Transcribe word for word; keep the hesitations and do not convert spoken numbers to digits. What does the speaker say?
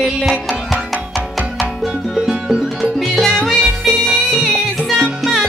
Bila ini sama.